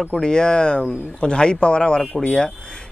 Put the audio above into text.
வரக்கூடிய கொஞ்சம் ஹை பவராக வரக்கூடிய.